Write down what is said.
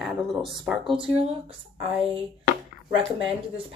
Add a little sparkle to your looks. I recommend this.